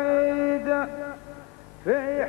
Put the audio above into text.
في.